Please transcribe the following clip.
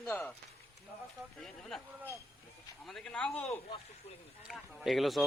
এগুলো সব।